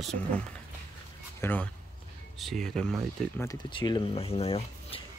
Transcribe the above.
Su nombre. Pero sí, este es mate chile, me imagino yo.